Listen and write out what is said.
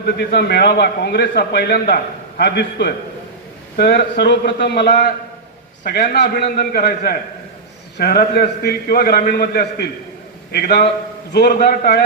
पद्धतीचा मेळावा काँग्रेसचा पहिल्यांदा हा दिसतोय. तर सर्वप्रथम मला सगळ्यांना अभिनंदन करायचं आहे, शहरातले असतील किंवा ग्रामीणमधले असतील, एकदा जोरदार टाळ्या.